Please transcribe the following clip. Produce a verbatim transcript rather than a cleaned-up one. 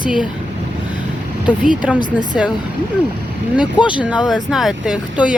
То вітром знесе. Ну, не кожен, але знаєте, хто як.